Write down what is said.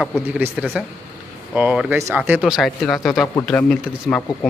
आपको दिख रहा है इस तरह से। और गाइस आते हैं तो साइड से रास्ता तो आपको ड्रम मिलता है जिसमें आपको।